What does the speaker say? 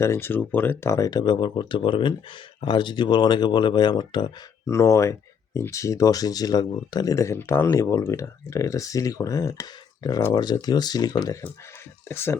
4 ইঞ্চির উপরে, তারা এটা ব্যবহার করতে পারবেন। আর যদি বলে, অনেকে বলে ভাই আমারটা 9 ইঞ্চি 10 ইঞ্চি লাগবে, তাহলে দেখেন টানলেই বলবে এটা এটা এটা সিলিকন, হ্যাঁ, এটা রাবার জাতীয় সিলিকন। দেখেন, দেখছেন?